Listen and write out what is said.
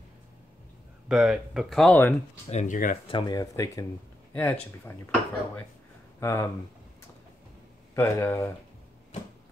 But Colin, and you're gonna have to tell me if they can. Yeah, it should be fine. You're pretty far away. But.